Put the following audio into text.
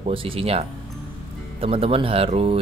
Posisinya. Teman-teman harus